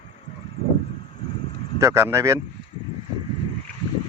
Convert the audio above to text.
เจ้ากรรมนายเวร